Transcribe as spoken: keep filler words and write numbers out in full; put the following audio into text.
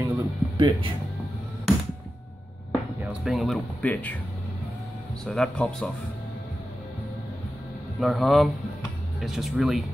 A little bitch. Yeah, I was being a little bitch. So that pops off. No harm. It's just really